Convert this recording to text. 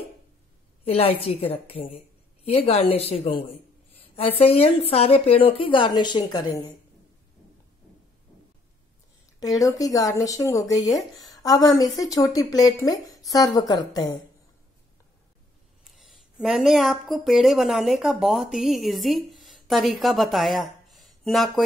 इलायची के रखेंगे। ये गार्निशिंग हो गई। ऐसे ही हम सारे पेड़ों की गार्निशिंग करेंगे। पेड़ों की गार्निशिंग हो गई है। अब हम इसे छोटी प्लेट में सर्व करते हैं। मैंने आपको पेड़े बनाने का बहुत ही इजी तरीका बताया, ना कोई।